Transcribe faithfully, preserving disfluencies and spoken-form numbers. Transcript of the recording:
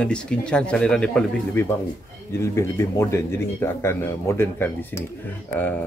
Di Sekinchan saliran mereka lebih lebih baru, jadi lebih lebih moden. Jadi kita akan uh, modernkan di sini. Uh,